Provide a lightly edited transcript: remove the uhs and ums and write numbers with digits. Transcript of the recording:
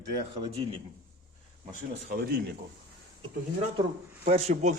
Йде холодильник, машина з холодильником. Тобто генератор, перший болт.